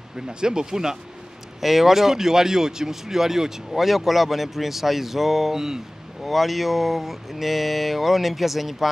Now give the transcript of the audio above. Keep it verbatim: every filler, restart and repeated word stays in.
Lwe nasemba ofuna. Mu Eh, waliyo studio waliyo ki? Mu studio waliyo ki? Waliyo collabo ne Prince Aizo. Mm. Waliyo ne waliwo n'empya zenyipa.